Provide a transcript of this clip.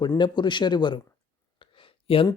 ಪುಣ್ಯಪುರುಷರಿವರು.